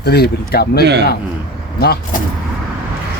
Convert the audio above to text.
ตเตอรี่เป็นกำเลยพี่น้องเนาะ